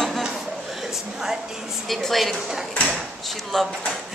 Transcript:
It's not easy. He played a, she loved it.